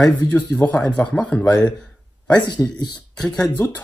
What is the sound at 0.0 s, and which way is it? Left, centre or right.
Speech, left.